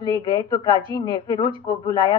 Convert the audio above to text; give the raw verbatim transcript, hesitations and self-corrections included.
ले गए तो काजी ने फिरोज को बुलाया।